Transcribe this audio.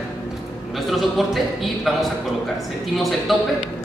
Nuestro soporte y vamos a colocar. Sentimos el tope.